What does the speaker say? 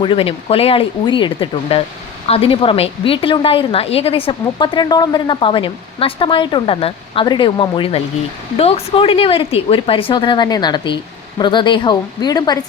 മുഴുവനും കൊലയാളി ഊരിയെടുത്തിട്ടുണ്ട്. അതിനു പുറമെ വീട്ടിലുണ്ടായിരുന്ന ഏകദേശം 32ഓളം വരുന്ന പവനും നഷ്ടമായിട്ടുണ്ടെന്ന് അവരുടെ ഉമ്മ മൊഴി നൽകി. ഡോഗ് സ്ക്വാഡിനെ വരുത്തി ഒരു പരിശോധന തന്നെ നടത്തി. മൃതദേഹവും വീടും.